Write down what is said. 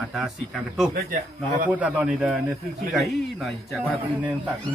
တၢ်စံးတၢ်ကတိၤ အဃိသတးဒီးန့ၣ်ဒီး နသုခံဂၤအံၤ ယကကွၢ်သုန့ၣ်သးခု